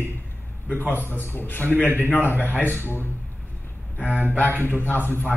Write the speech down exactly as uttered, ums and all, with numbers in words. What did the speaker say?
Because of the school. Sunnyvale did not have a high school, and back in two thousand five.